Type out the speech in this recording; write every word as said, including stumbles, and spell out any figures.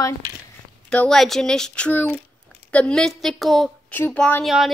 The legend is true. The mythical Jibanyan.